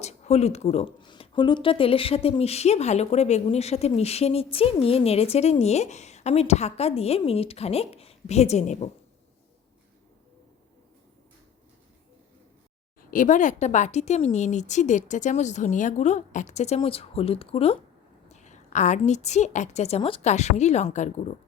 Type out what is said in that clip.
হলুদ গুঁড়ো। হলুদটা তেলের সাথে মিশিয়ে ভালো করে বেগুনের সাথে মিশিয়ে নিচ্ছি। নিয়ে নেড়েচেড়ে নিয়ে আমি ঢাকা দিয়ে মিনিট খানেক ভেজে নেব। এবার একটা বাটিতে আমি নিয়ে নিচ্ছি 1.5 চা চামচ ধনিয়া গুঁড়ো, 1 চা চামচ হলুদ গুঁড়ো আর নিচ্ছি 1 চা চামচ কাশ্মীরি লঙ্কার গুঁড়ো।